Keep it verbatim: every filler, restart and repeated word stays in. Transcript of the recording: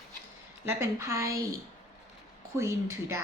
และเป็นไพ่ Queen ถือดาบ